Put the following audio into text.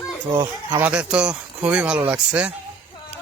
তো আমাদের তো খুবই ভালো লাগছে।